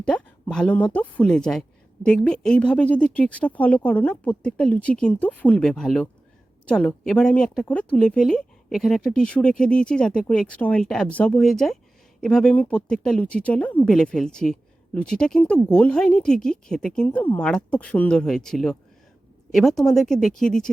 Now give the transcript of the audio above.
ভালো মতো ফুলে যায়। দেখবে এইভাবে যদি ট্রিক্সটা ফলো করো না, প্রত্যেকটা লুচি কিন্তু ফুলবে ভালো। চলো এবার আমি একটা করে তুলে ফেলি। এখানে একটা টিস্যু রেখে দিয়েছি যাতে করে এক্সট্রা অয়েলটা অ্যাবজর্ব হয়ে যায়। এভাবে আমি প্রত্যেকটা লুচি চলো বেলে ফেলছি। লুচিটা কিন্তু গোল হয়নি ঠিকই, খেতে কিন্তু মারাত্মক সুন্দর হয়েছিল। এবার তোমাদেরকে দেখিয়ে দিচ্ছি।